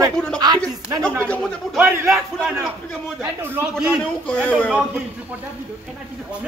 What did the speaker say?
Buda, nakupiga. Artist, nani nani? Nakupiga moja, buda. Wewe relax bana. Nakupiga moja. Enda ulogin. Tupatane huko Enda wewe. ulogin. www.